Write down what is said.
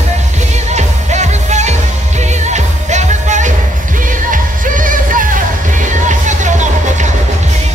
Mary's baby. Mary's baby. Jesus. Take it on out one more time.